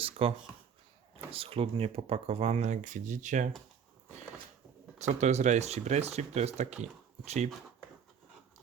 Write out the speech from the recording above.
Wszystko schludnie popakowane, jak widzicie. Co to jest RaceChip? Race Chip to jest taki chip,